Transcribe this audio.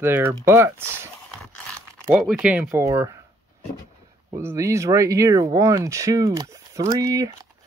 there. But what we came for was these right here. 1, 2, 3.